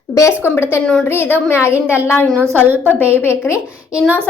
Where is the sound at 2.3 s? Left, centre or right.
Right.